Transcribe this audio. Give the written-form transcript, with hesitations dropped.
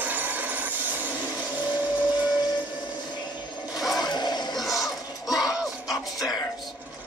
Upstairs!